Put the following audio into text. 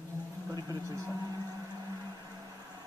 トリプルツイスト。